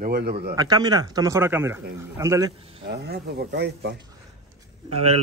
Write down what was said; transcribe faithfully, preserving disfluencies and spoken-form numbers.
De vuelta para atrás. Acá, mira, está mejor acá, mira. Ándale. Ah, pues acá está. A ver.